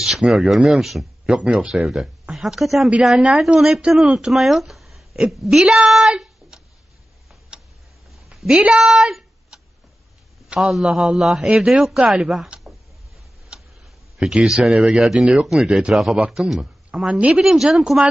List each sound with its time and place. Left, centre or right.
0.0 s speech: centre
1.4 s a woman's voice: centre
7.5 s tick-tock: centre
8.1 s a sound: centre
8.4 s speech: centre
10.6 s a woman's voice: centre
13.5 s tick: centre
14.2 s speech: centre
17.4 s a woman's voice: centre